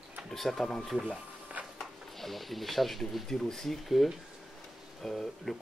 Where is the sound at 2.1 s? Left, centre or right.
Centre.